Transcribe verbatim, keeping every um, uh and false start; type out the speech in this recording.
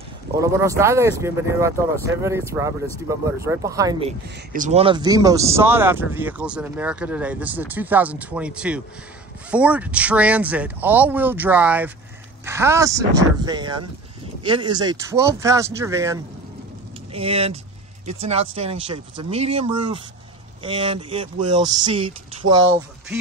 Hola, buenos tardes. Bienvenido a todos. Hey everybody, it's Robert at Steve Motors. Right behind me is one of the most sought after vehicles in America today. This is a two thousand twenty-two Ford Transit all-wheel drive passenger van. It is a twelve passenger van and it's in outstanding shape. It's a medium roof and it will seat twelve people.